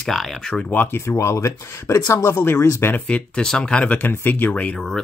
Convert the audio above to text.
guy. I'm sure he'd walk you through all of it. But at some level, there is benefit to some kind of a configurator, or at